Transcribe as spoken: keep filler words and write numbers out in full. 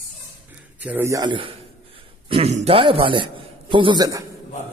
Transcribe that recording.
ဆရာတော်ရလို့ဒါရဲ့ဘာလဲဖုံးဆုံးဆက်လား။